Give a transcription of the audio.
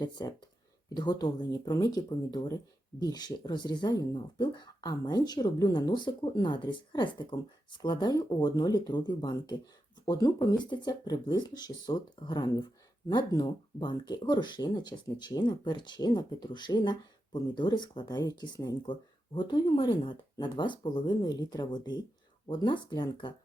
Рецепт. Підготовлені промиті помідори, більші розрізаю навпіл, а менші роблю на носику надріз хрестиком, складаю у 1-літрові банки. В одну поміститься приблизно 600 грамів. На дно банки горошина, часничина, перчина, петрушина. Помідори складаю тісненько. Готую маринад на 2,5 літра води, одна склянка.